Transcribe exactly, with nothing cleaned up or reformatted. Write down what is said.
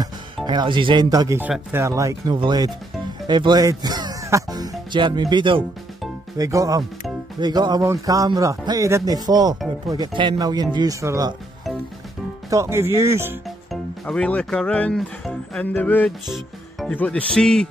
I think that was his end Dougie trip there, like, no Blade. Hey Blade. Jeremy Beadle. They got him. They got him on camera. Hey, didn't he fall? We'll probably get ten million views for that. Talking of views, a wee look around in the woods. You've got the sea.